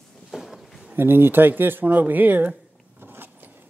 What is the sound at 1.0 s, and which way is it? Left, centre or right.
Speech, right.